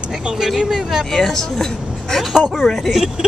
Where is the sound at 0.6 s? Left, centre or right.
Centre.